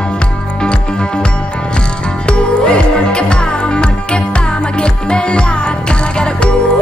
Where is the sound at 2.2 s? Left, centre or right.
Left.